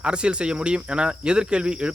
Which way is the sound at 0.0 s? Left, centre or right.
Right.